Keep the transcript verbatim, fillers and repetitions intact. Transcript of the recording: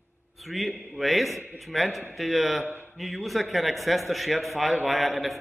Three ways, which meant the new user can access the shared file via N F.